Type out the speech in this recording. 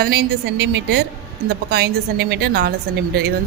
15 centimetre, இந்த பக்கம் 5 centimetre, 4 centimetre. இது வந்து.